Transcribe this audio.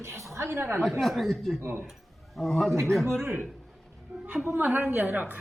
계속 확인하라는 거야. 확인하는 거지. 어. 어, 맞아. 근데 그거를 한 번만 하는 게 아니라.